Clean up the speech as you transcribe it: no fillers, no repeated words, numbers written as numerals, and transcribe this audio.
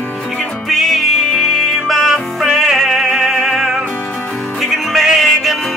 You can be my friend. You can make a